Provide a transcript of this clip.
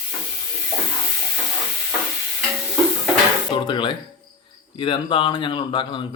സുഹൃത്തുക്കളെ, ഇതെന്താണ് ഞങ്ങൾ ഉണ്ടാക്കുന്നത്?